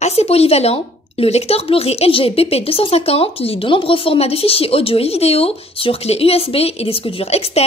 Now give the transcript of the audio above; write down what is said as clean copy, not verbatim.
Assez polyvalent, le lecteur Blu-ray LG BP250 lit de nombreux formats de fichiers audio et vidéo sur clé USB et disque dur externe.